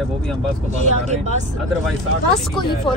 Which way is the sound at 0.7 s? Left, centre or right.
Right.